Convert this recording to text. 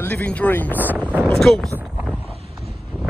Living dreams, of course.